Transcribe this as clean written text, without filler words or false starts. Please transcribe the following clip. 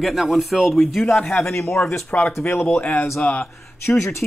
Getting that one filled. We do not have any more of this product available as Choose Your